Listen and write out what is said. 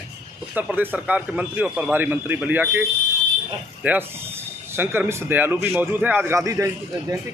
उत्तर प्रदेश सरकार के मंत्री और प्रभारी मंत्री बलिया के दया शंकर मिश्र दयालु भी मौजूद हैं। आज गांधी जयंती।